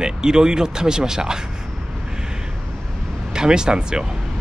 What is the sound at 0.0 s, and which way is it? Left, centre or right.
Speech, centre.